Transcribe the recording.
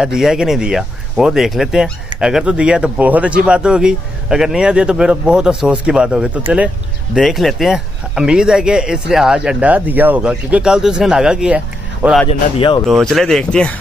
दिया है कि नहीं दिया वो देख लेते हैं। अगर तो दिया तो बहुत अच्छी बात होगी, अगर नहीं दिया तो फिर बहुत अफसोस की बात होगी। तो चले देख लेते हैं। उम्मीद है कि इसने आज अंडा दिया होगा, क्योंकि कल तो इसने नागा किया है और आज अंडा दिया होगा। तो चले देखते हैं।